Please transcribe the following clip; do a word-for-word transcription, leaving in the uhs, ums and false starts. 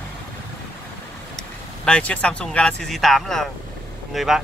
Đây, chiếc Samsung Galaxy J tám là người bạn.